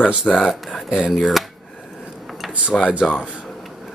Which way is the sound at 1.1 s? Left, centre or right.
Centre.